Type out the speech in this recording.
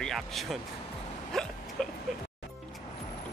Reaction.